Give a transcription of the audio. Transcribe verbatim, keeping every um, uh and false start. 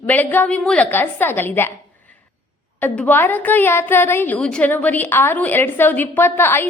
ಬೆಳಗಾವಿ ಮೂಲಕ ಸಾಗಲಿದೆ. ದ್ವಾರಕಾ ಯಾತ್ರಾ ರೈಲು ಜನವರಿ ಆರು ಎರಡ್ ಸಾವಿರದ ಇಪ್ಪತ್ತ.